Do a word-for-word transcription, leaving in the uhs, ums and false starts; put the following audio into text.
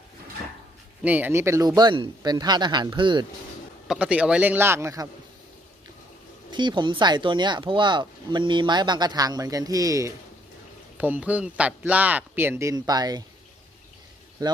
นี่อันนี้เป็นรูเบิลเป็นธาตุอาหารพืช ปกติเอาไว้เร่งรากนะครับ ที่ผมใส่ตัวเนี้ย เพราะว่ามันมีไม้บางกระถางเหมือนกันที่ ผมเพิ่งตัดรากเปลี่ยนดินไป